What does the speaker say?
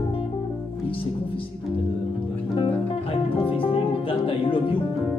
Il s'est confessé tout à l'heure. Il a dit: I'm confessing that I love you.